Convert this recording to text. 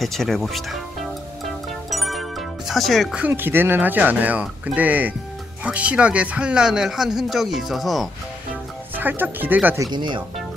해체를 해봅시다. 사실 큰 기대는 하지 않아요. 근데 확실하게 산란을 한 흔적이 있어서 살짝 기대가 되긴 해요.